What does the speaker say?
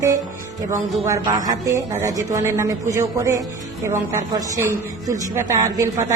এবং দুবার বাঁ হাতে রাজা জেতবনের নামে পুজো করে এবং তারপর সেই তুলসী পাতা আর বেলপাতা।